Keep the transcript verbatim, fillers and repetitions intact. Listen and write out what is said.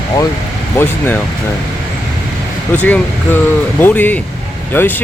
어, 멋있네요. 네. 그리고 지금 그 몰이 열 시.